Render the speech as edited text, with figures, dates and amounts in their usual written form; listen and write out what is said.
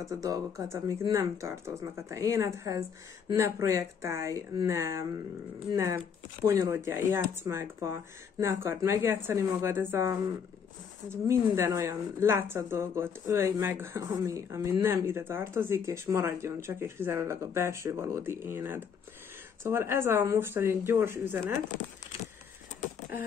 A dolgokat, amik nem tartoznak a te énedhez, ne projektálj, ne bonyolodjál játszmákba, ne akard megjátszani magad, ez minden olyan látszat dolgot ölj meg, ami nem ide tartozik, és maradjon csak és kizárólag a belső valódi éned. Szóval ez a mostani gyors üzenet.